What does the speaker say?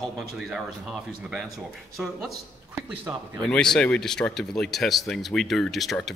Whole bunch of these arrows in half using the bandsaw. So let's quickly start with the When we say we destructively test things, we do destructively.